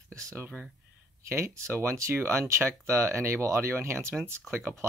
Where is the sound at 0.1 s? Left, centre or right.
Right.